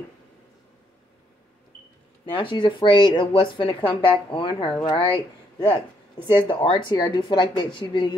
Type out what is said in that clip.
Now she's afraid of what's finna come back on her, right? Look, it says the arts here. I do feel like that she's been